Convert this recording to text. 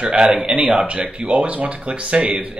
After adding any object, you always want to click Save.